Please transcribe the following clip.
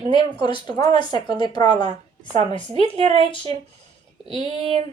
Ним користувалася, коли прала саме світлі речі. І